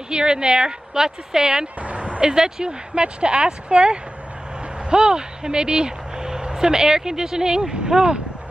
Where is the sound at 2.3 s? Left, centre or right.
Centre.